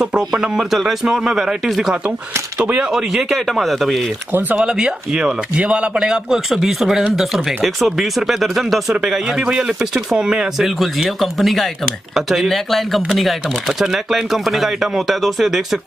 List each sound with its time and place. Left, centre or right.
0.0 s speech: centre
4.3 s speech: right
4.6 s a man's voice: centre